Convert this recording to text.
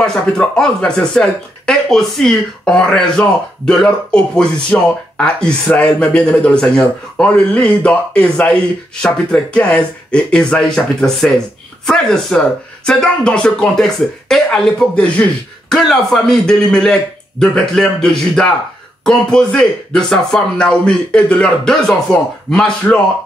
Chapitre 11, verset 16, et aussi en raison de leur opposition à Israël, mais bien aimé dans le Seigneur. On le lit dans Ésaïe chapitre 15 et Ésaïe chapitre 16. Frères et sœurs, c'est donc dans ce contexte et à l'époque des juges que la famille d'Élimélec de Bethléem de Juda, composée de sa femme Naomi et de leurs deux enfants, Machlon